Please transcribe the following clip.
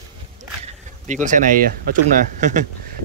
Đi con xe này nói chung là.